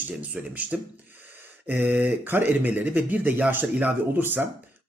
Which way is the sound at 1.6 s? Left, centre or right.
Right.